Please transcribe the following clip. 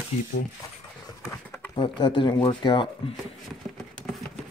People, but that didn't work out.